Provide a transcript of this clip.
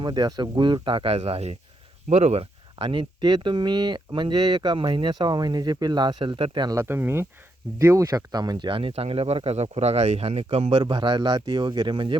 मध्ये असं गूळ टाकायचं आहे, बरोबर. आणि ते तुम्ही म्हणजे एका महिन्या सव्वा महिन्याचे पिल्ला असेल तर त्यांना तुम्ही देऊ शकता म्हणजे. आणि चांगल्या प्रकारचा खुराक आहे आणि कंबर भरायला ती वगैरे म्हणजे.